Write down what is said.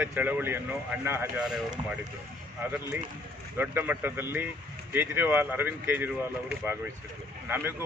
ಚಳವಳಿಯನ್ನು ಅಣ್ಣಾ ಹಜಾರೆ ಅವರು ಮಾಡಿದರು. ಅದರಲ್ಲಿ ದೊಡ್ಡ ಮಟ್ಟದಲ್ಲಿ ಅರವಿಂದ್ ಕೇಜ್ರಿವಾಲ್ ಅವರು ಭಾಗವಹಿಸಿದರು. ನಮಗೂ.